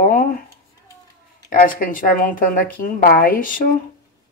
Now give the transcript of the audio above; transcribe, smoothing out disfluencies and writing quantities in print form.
Eu acho que a gente vai montando aqui embaixo.